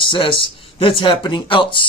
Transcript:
That's happening outside.